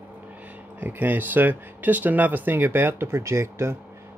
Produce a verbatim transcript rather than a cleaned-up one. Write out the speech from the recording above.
Okay, so just another thing about the projector.